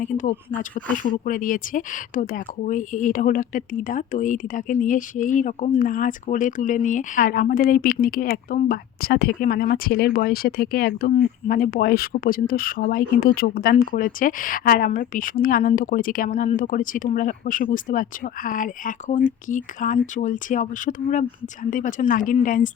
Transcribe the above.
কিন্তু অপু নাচ করতে শুরু করে দিয়েছে। তো দেখো, এটা হলো একটা দিদা। তো এই দিদাকে নিয়ে সেই রকম নাচ করে তুলে নিয়ে, আর আমাদের এই পিকনিকে একদম বাচ্চা থেকে, মানে আমার ছেলের বয়সে থেকে একদম মানে বয়স্ক পর্যন্ত সবাই কিন্তু যোগদান করেছে। আর আমরা ভীষণই আনন্দ করেছি। কেমন আনন্দ করেছি তোমরা অবশ্যই বুঝতে পারছো। আর এখন কি গান চলছে অবশ্য তোমরা জানতেই পারছো, নাগিন ড্যান্স।